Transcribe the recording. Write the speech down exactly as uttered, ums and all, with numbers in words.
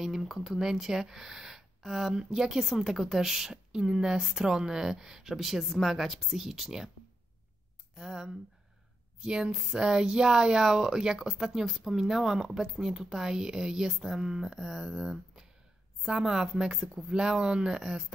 Innym kontynencie. Um, jakie są tego też inne strony, żeby się zmagać psychicznie? Um, więc ja, ja, jak ostatnio wspominałam, obecnie tutaj jestem sama w Meksyku, w Leon.